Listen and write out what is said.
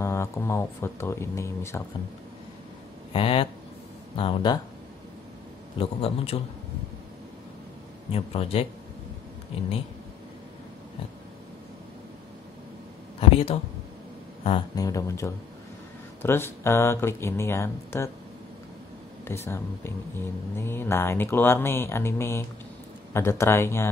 Aku mau foto ini misalkan, add. Nah udah, lo kok nggak muncul? New project ini, add. Tapi itu, nah ini udah muncul. Terus klik ini kan, tet, di samping ini. Nah ini keluar nih anime, ada try-nya.